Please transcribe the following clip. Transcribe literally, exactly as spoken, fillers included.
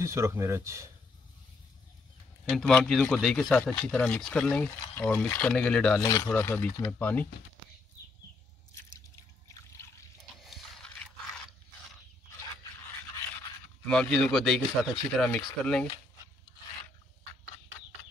सुरख मिर्च। इन तमाम चीज़ों को दही के साथ अच्छी तरह मिक्स कर लेंगे और मिक्स करने के लिए डाल लेंगे थोड़ा सा बीच में पानी। तमाम चीज़ों को दही के साथ अच्छी तरह मिक्स कर लेंगे।